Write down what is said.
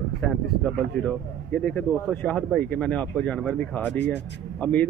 3700। ये देखें दोस्तों, शाहिद भाई के मैंने आपको जानवर दिखा दी है। उम्मीद।